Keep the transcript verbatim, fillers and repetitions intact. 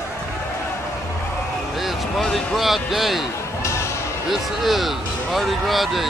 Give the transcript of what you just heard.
Hey, it's Mardi Gras Day. This is Mardi Gras Day.